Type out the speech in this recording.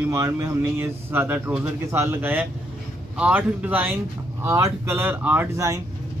Demand में हमने ये सादा ट्राउज़र के साथ लगाया है। 8 design, 8 colour, 8 design.